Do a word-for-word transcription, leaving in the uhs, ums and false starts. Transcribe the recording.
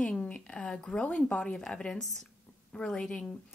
A growing body of evidence relating